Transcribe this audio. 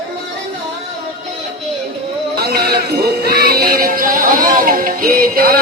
কাঙাল ফকির চাঁদ।